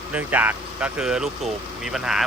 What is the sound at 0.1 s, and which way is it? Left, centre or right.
Speech, centre.